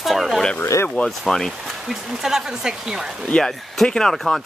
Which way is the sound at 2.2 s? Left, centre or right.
Centre.